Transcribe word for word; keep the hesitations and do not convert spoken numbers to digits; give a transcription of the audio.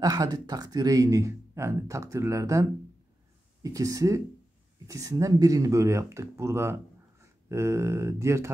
Ahadi takdireyni, yani takdirlerden ikisi, ikisinden birini böyle yaptık. Burada e, diğer.